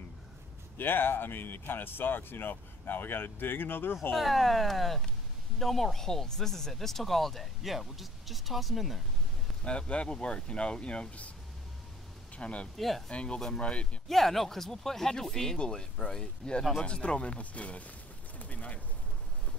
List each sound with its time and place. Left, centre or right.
0.7 s speech: left
4.1 s speech: centre
9.7 s speech: left
12.4 s speech: left
12.7 s speech: centre
13.1 s speech: left
14.0 s speech: centre; by 17.8 s left
18.4 s bird: left